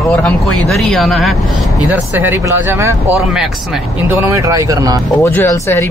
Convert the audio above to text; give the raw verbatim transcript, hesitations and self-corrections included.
और हमको इधर ही आना है, इधर शहरी प्लाजा में और मैक्स में, इन दोनों में ट्राई करना है। और वो जो अल शहरी।